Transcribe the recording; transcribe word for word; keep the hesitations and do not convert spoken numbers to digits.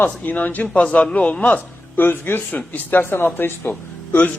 İnancın pazarlığı olmaz. Özgürsün. İstersen ateist ol. Özgür.